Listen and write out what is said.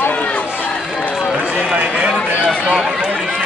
Let's see if I can. Now Scott McCordy.